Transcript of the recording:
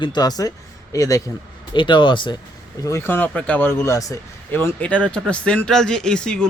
কিন্তু আছে। এই দেখেন, এটাও আছে, ওইখানেও আপনার কাভারগুলো আছে। এবং এটার হচ্ছে আপনার সেন্ট্রাল যে এসিগুলো।